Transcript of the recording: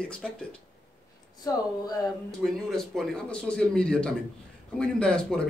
Expected. So When you respond, xam nga social media tamit, xam nga ñun diaspora.